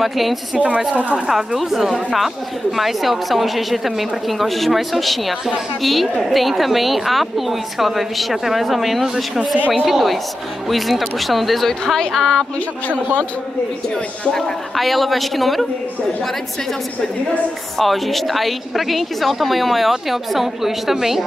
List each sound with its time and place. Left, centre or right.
0.0 s a woman's voice: centre
0.6 s a woman's voice: right
1.3 s a woman's voice: centre
9.0 s a woman's voice: centre
11.8 s speech: centre
14.3 s a woman's voice: centre
17.7 s a woman's voice: centre